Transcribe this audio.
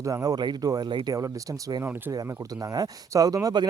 கொடுத்தாங்க. ஒரு light to light எவ்வளோ டிஸ்டன்ஸ் வேணும் அப்படின்னு சொல்லி எல்லாமே கொடுத்துருந்தாங்க. ஸோ அதுக்கு மாதிரி பார்த்தீங்கன்னா.